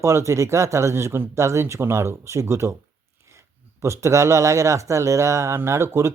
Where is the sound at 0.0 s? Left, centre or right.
Right.